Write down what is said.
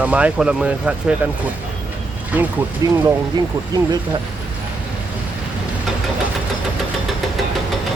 ไม้คนละมือครับช่วยกันขุด ยิ่งขุดยิ่งลง ยิ่งขุดยิ่งลึกฮะ